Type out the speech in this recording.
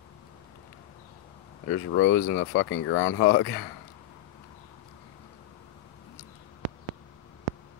There's Rose and the fucking groundhog.